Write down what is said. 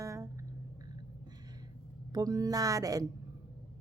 봄날엔.